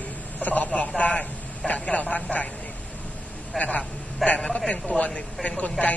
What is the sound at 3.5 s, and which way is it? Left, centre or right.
Speech, left.